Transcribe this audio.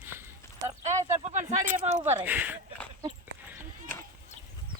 તાર પપ્પાની સાડી એમાં ઉભા રહે.